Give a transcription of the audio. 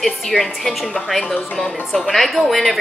It's your intention behind those moments. So when I go in every